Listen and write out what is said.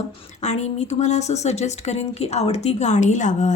आणि मी तुम्हाला असं सजेस्ट करेन की आवडती गाणी लावा.